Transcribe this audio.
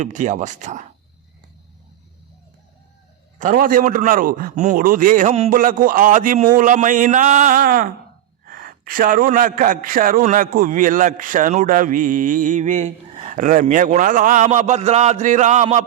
సుషుప్తి అవస్థ. తర్వాత ఏమంటున్నారు? మూడు దేహంబులకు ఆది మూలమైన క్షరున కక్షరునకు విలక్షణుడవీవే రమ్య గుణధామ భద్రాద్రి రామ.